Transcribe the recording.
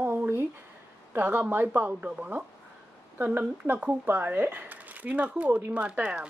Only ဒါက mic ပေါက်တော့ပေါ့နော်။ဒါနှစ်ခုပါတယ်။ဒီနှစ်ခုကိုဒီမှာတပ်ရ။